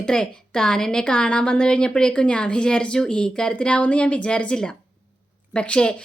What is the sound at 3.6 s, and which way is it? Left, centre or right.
Speech, left.